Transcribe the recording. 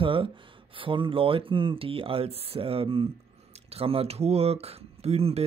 Von Leuten, die als Dramaturg, Bühnenbildner,